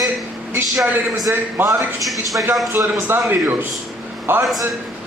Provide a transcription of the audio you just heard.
İş yerlerimize mavi küçük iç mekan kutularımızdan veriyoruz. Artı.